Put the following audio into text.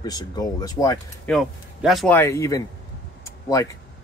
Of gold. That's why, you know, that's why I even like.